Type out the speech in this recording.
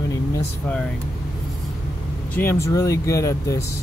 Any misfiring. GM's really good at this.